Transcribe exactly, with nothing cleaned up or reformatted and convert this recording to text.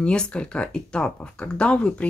Несколько этапов. Когда вы